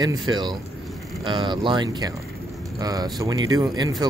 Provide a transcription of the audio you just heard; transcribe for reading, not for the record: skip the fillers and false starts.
Infill line count. So when you do infill